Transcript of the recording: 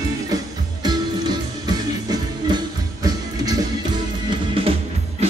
(no speech)